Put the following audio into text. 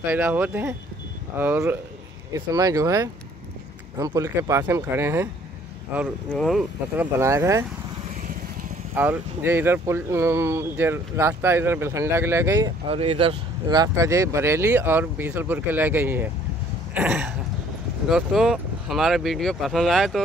पैदा होते हैं। और इस समय जो है हम पुल के पास में खड़े हैं और जो हम मतलब बनाए गए। और ये इधर पुल जो रास्ता इधर बिलसंडा के ले गई और इधर रास्ता जो बरेली और बीसलपुर के ले गई है। दोस्तों हमारा वीडियो पसंद आए तो।